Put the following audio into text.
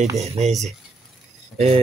Neyse.